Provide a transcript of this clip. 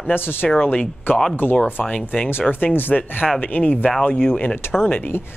Necessarily God-glorifying things or things that have any value in eternity.